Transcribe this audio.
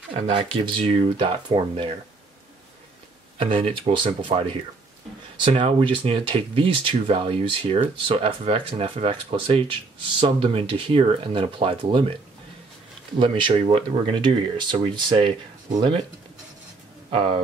And that gives you that form there. And then it will simplify to here. So now we just need to take these two values here, so f of x and f of x plus h, sub them into here, and then apply the limit. Let me show you what we're going to do here. So we say limit of